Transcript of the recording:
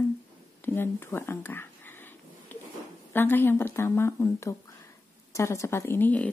Dengan dua angka. Langkah yang pertama untuk cara cepat ini yaitu